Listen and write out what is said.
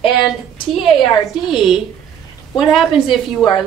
And TARD, what happens if you are